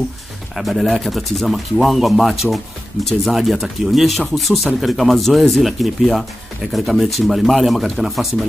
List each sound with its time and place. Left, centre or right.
0.6 s speech: centre